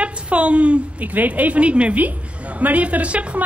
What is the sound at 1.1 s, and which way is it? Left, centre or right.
A woman's voice, right.